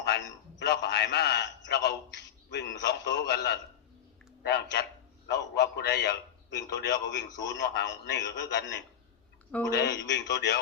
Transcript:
หันเราก็หายมาเราก็วิ่งสองตัวกันละ ร่างจัดแล้วว่าผู้ใดอยากวิ่งตัวเดียวก็วิ่งศูนย์ว่าหานี่ก็คือกันนี่ โอ้ ผู้ใดวิ่งตัวเดียว